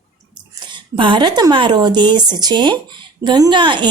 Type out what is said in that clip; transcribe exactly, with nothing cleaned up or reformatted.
ભારત મારો દેશ છે, ગંગા.